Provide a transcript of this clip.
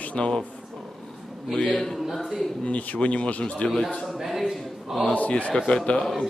Вайшнавов мы ничего не можем сделать. У нас есть какая-то